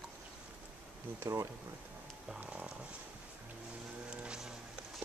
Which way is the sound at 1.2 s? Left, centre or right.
Right.